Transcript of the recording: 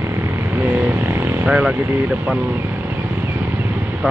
Ini saya lagi di depan.